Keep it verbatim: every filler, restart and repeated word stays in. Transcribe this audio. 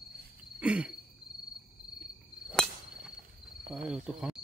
아유, 또 방.